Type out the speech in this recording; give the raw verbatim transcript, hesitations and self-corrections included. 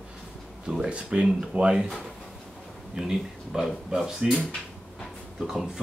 To explain why you need biopsy to confirm.